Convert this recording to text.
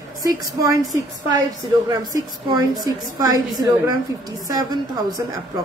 6.650 gram, 6.650 gram, 57,000 approx.